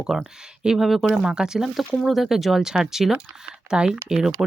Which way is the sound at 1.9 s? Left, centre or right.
Centre.